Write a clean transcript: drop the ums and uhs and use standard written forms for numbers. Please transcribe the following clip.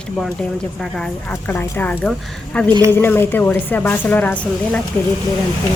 బాగుంటాయని చెప్పి అక్కడ అయితే ఆగాం. ఆ విలేజ్ నేమ్ అయితే ఒడిశా భాషలో రాసింది, నాకు తెలియట్లేదు, అందుకే.